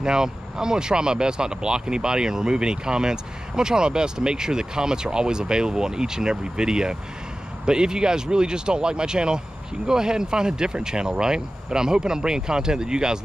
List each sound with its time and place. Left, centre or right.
0.0 s speech: centre